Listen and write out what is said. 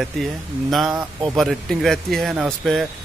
रहती है, ना ओवर एडिटिंग रहती है, ना उस पर।